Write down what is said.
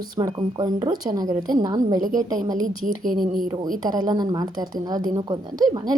ಮಾಡ್ಕೊಂಡ್ರು ಚೆನ್ನಾಗಿರುತ್ತೆ. ನಾನು ಬೆಳಗ್ಗೆ ಟೈಮಲ್ಲಿ ಜೀರಿಗೆ ನೀರು ಈ ಥರ ಎಲ್ಲ ನಾನು ಮಾಡ್ತಾಯಿರ್ತೀನಲ್ಲ ದಿನಕ್ಕೊಂದೊಂದು ಮನೇಲಿ.